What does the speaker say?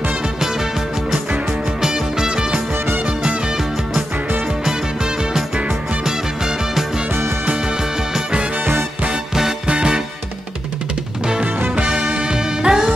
(no speech)